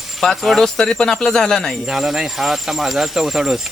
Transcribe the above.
पाचवा डोस तरी पण आपला झाला नाही. झाला नाही. हा आता माझा चौथा डोस.